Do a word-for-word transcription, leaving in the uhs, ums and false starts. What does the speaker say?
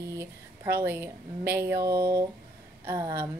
Probably male. Um,